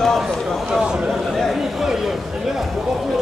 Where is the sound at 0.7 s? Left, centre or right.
Centre.